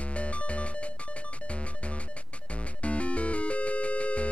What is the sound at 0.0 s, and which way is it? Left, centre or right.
Music, left.